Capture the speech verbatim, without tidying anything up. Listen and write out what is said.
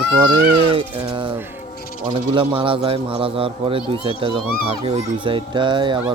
পরে অনেকগুলা মারা যায়। মারা যাওয়ার পরে দুই সাইডটা যখন থাকে, ওই দুই সাইডটায় আবার।